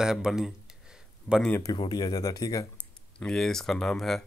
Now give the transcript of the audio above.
है बनी बनी MP40 आ जाता है, ठीक है, ये इसका नाम है।